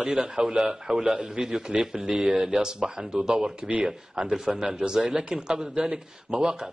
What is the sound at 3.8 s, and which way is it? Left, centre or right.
A man's voice, right.